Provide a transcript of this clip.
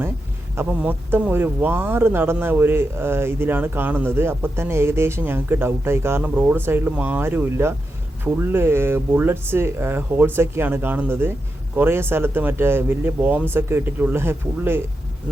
അപ്പം മൊത്തം ഒരു വാറ് നടന്ന ഒരു ഇതിലാണ് കാണുന്നത്. അപ്പോൾ തന്നെ ഏകദേശം ഞങ്ങൾക്ക് ഡൗട്ടായി. കാരണം റോഡ് സൈഡിലും ആരുമില്ല, ഫുള്ള് ബുള്ളറ്റ്സ് ഹോൾസൊക്കെയാണ് കാണുന്നത്. കുറേ സ്ഥലത്ത് മറ്റേ വലിയ ബോംബ്സൊക്കെ ഇട്ടിട്ടുള്ള ഫുള്ള്.